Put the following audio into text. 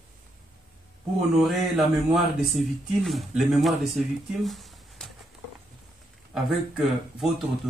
Pour honorer la mémoire de ces victimes, les mémoires de ces victimes, avec votre